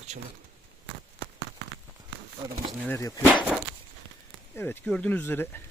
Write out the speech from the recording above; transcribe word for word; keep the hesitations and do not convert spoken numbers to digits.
Açalım. Arımız neler yapıyor. Evet, gördüğünüz üzere.